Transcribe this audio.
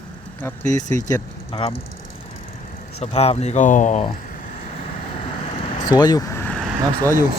ครับปี 47 นะครับ สภาพนี้ก็ สวยอยู่ นะสวยอยู่